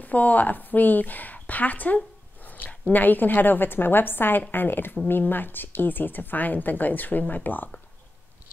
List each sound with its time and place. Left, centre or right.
0.0 s a woman's voice: left